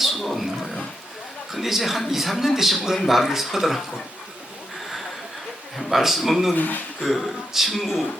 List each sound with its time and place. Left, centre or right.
0.0 s a sound: centre
1.5 s speech: centre
5.7 s speech: centre
6.5 s speech: left
7.0 s speech: centre